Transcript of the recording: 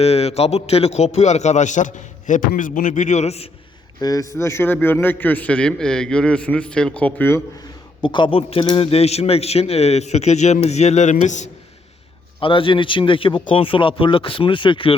Kabut teli kopuyor arkadaşlar. Hepimiz bunu biliyoruz. Size şöyle bir örnek göstereyim. Görüyorsunuz tel kopuyor. Bu kabut telini değiştirmek için sökeceğimiz yerlerimiz aracın içindeki bu konsol hoparlör kısmını söküyoruz.